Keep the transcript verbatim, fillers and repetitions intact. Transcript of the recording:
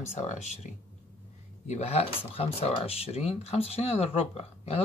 خمسة وعشرين، يبقى هقسم خمسة وعشرين، خمسة وعشرين يعني الربع، يعني.